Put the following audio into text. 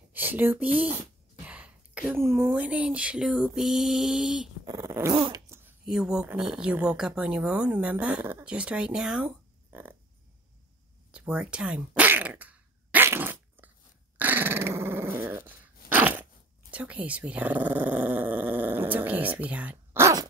Sloopy? Good morning, Sloopy. You woke up on your own, remember? Just right now. It's work time. It's okay, sweetheart. It's okay, sweetheart.